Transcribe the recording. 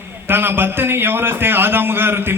తన భర్తని ఎవరైతే ఆదాము గారు.